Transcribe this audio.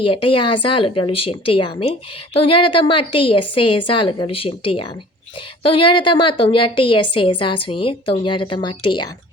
ရဲ့100ဆလို့ပြောလို့ရှိရင်1ရမယ်။3.1ရဲ့10ဆလို့ပြောလို့ရှိရင်1ရမယ်။3.31ရဲ့10ဆဆိုရင်3.1ရမယ်။